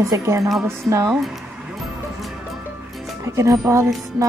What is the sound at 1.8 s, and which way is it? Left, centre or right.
Music, centre.